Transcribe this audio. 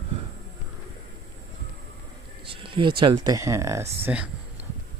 चलिए चलते हैं ऐसे।